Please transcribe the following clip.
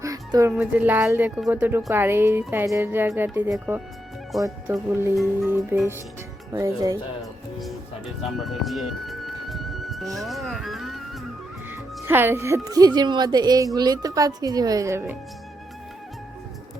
তরমুজের লাল দেখো কতটুকু, আর এই সাইডের জায়গাটি দেখো কতগুলি বেস্ট হয়ে যায়। 7.5 কেজির মধ্যে এইগুলি তো 5 কেজি হয়ে যাবে।